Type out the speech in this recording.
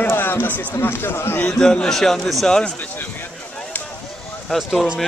Idel kändisar. Här står de.